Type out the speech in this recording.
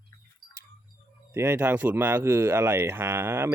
ที่ให้ทางสูตรมาคืออะไรหา